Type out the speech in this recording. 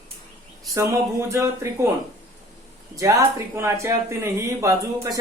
समभुज त्रिकोण, ज्या त्रिकोणाच्या तीनही बाजू कशा?